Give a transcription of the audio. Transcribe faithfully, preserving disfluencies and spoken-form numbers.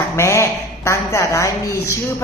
แม่ตั้งแต่ได้มีชื่อ